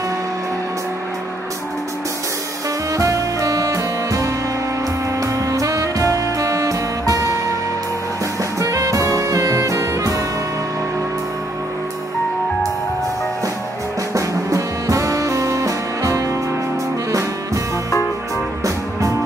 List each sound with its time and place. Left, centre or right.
2.9 s music: right
8.5 s saxophone: right
14.1 s saxophone: right
18.6 s music: right